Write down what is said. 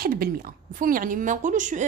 1%. مفهوم؟ يعني ما نقولوش.